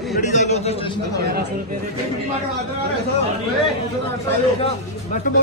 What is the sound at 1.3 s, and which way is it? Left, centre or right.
Speech, right.